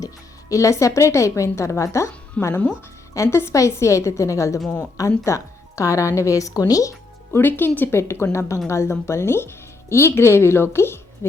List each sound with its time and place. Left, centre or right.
0.5 s speech: left
7.3 s a woman's voice: left